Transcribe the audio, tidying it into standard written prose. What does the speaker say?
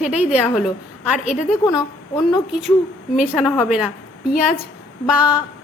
সেটাই দেওয়া হলো। আর এটাতে কোনো অন্য কিছু মেশানো হবে না, পেঁয়াজ বা।